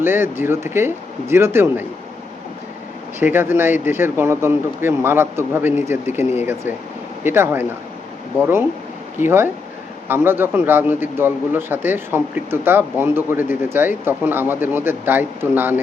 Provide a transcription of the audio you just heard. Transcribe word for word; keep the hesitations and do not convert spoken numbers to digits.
Zero থেকে জিরোতেও নাই। শেখ হাসিনা এই দেশের গণতন্ত্রকে মারাত্মকভাবে নিচের দিকে নিয়ে গেছে। এটা হয় না, বরং কি হয়, আমরা যখন রাজনৈতিক দলগুলোর সাথে সম্পৃক্ততা বন্ধ করে দিতে চাই, তখন আমাদের মধ্যে দায়িত্ব না।